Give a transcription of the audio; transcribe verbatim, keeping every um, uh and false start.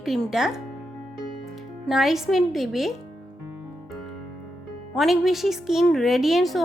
ক্রিমটা নারিশমেন্ট দেবে, অনেক বেশি স্কিন রেডিয়েন্সও।